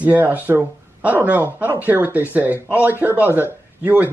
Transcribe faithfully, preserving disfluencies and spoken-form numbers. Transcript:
Yeah, so I don't know. I don't care what they say. All I care about is that you with